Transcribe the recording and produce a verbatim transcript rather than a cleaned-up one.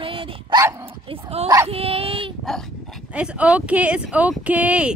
Ready. It's okay. It's okay. It's okay.